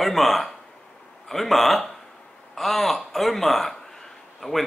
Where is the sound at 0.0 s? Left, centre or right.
Centre.